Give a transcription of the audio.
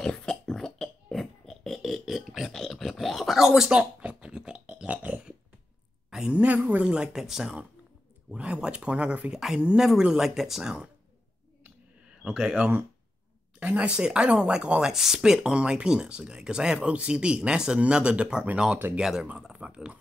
I always thought, I never really liked that sound. When I watch pornography, I never really liked that sound. Okay, and I said, I don't like all that spit on my penis, okay, because I have OCD, and that's another department altogether, motherfucker.